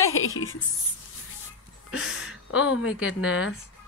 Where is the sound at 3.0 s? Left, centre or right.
Centre.